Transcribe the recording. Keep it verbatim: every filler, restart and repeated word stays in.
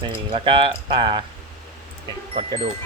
นี่แล้วก็ตา เนี่ยกดกระดูก